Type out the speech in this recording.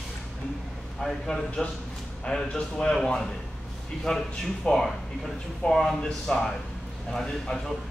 And I had it just the way I wanted it. He cut it too far. He cut it too far on this side. And I told.